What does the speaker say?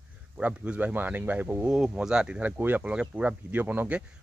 পূৰা ভিউজ বাঢ়িব, আৰ্নিং বাঢ়িব, অ' মজা। তেতিয়াহ'লে গৈ আপোনালোকে পূৰা ভিডিঅ' বনাওকগৈ।